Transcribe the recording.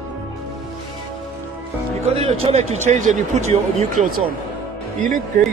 You go to the toilet, you change and you put your new clothes on. You look great.